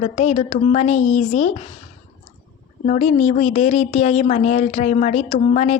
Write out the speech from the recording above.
ಇದು ತುಂಬಾ ಈಸಿ. ನೋಡಿ, ನೀವು ಇದೇ ರೀತಿಯಾಗಿ ಮನೆಯಲ್ಲಿ ಟ್ರೈ ಮಾಡಿ, ತುಂಬಾ.